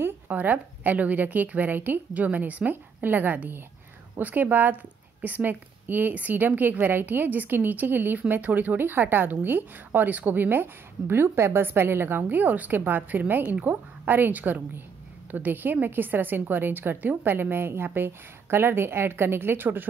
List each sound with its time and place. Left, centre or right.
0.3 s a woman's voice: right